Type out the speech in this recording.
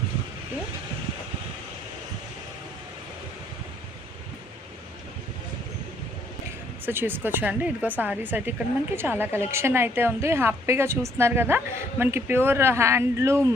So చూసుకోవచ్చు అండి. ఇదిగో సారీస్ అయితే ఇక్కడ మనకి చాలా కలెక్షన్ అయితే ఉంది. హ్యాపీగా చూస్తున్నారు కదా, మనకి ప్యూర్ హ్యాండ్లూమ్.